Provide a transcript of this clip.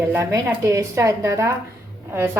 எல்லாமே நான் டேஸ்ட்டாக இருந்தால் தான்.